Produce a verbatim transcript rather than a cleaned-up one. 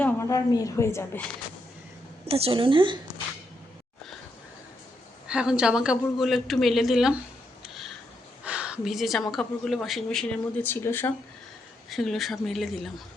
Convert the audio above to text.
আমার আর মেয়ের হয়ে যাবে। তা চলুন, হ্যাঁ, এখন জামা কাপড়গুলো একটু মেলে দিলাম। ভিজে জামা কাপড়গুলো ওয়াশিং মেশিনের মধ্যে ছিল সব, সেগুলো সব মেলে দিলাম।